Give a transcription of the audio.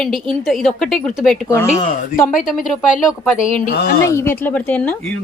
ఇంత ఇది ఒక్కటే గుర్తుపెట్టుకోండి. 99 రూపాయల్లో ఒక 10 వేయండి అన్న. ఇవి ఎట్లా పడతాయి అన్న? ఈ.